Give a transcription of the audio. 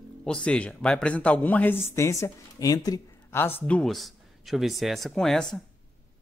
Ou seja, vai apresentar alguma resistência entre as duas. Deixa eu ver se é essa com essa.